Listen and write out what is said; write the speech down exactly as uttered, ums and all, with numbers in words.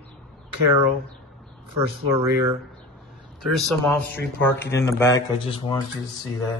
Carroll, first floor rear. There's some off-street parking in the back. I just wanted you to see that.